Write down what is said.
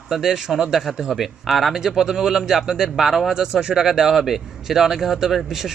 আপনাদের সনদ দেখাতে হবে। আর আমি যে প্রথমে বললাম যে আপনাদের 12,600 টাকা দেওয়া হবে, সেটা অনেকে হয়তো বিশ্বাস।